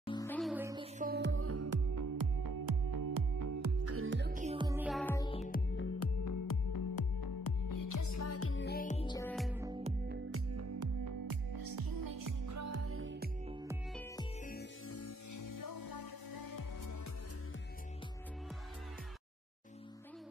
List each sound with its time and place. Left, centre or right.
0.0 s music: centre
0.9 s music: right
3.8 s music: right; by 5.6 s centre
5.8 s music: left
6.2 s music: left; by 9.9 s centre
10.0 s music: right
10.5 s music: right
13.5 s music: centre
14.4 s music: left
14.9 s music: left